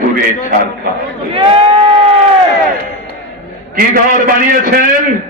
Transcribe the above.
পুড়ে ছারখার। কি ঘর বানিয়েছেন?